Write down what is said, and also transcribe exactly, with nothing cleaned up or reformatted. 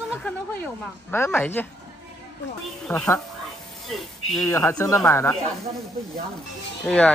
怎么可能会有嘛？买买一件。哈哈，月月还真的买了。月月。